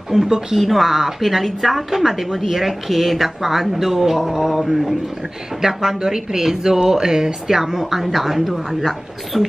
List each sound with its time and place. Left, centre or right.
0.1 s a woman's voice: right
0.6 s a woman's voice: centre